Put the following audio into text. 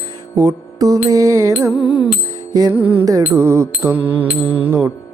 ഒട്ടുനേരം എന്റെ അടുത്തൊന്നൊട്ടു.